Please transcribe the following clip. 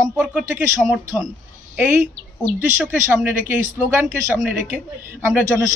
সম্পর্ক থেকে সমর্থন, এই উদ্দেশ্যকে সামনে রেখে, এই স্লোগানকে সামনে রেখে আমরা।